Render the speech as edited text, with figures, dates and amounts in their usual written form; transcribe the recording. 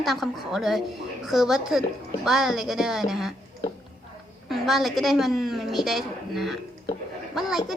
ตามคำขอเลย คือวัตถุบ้านอะไรก็ได้นะฮะ บ้านอะไรก็ได้มันมีได้ถูกนะฮะ บ้านอะไรก็